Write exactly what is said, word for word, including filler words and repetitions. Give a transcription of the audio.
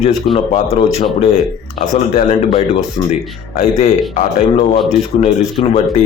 చేసుకున్న పాత్ర వచ్చినప్పుడే అసలు టాలెంట్ బయటకు వస్తుంది. అయితే ఆ టైంలో వారు తీసుకునే రిస్క్ను బట్టి.